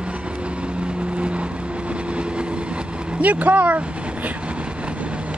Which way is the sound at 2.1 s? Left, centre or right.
Right.